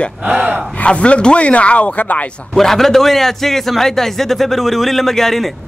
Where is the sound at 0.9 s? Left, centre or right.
Left.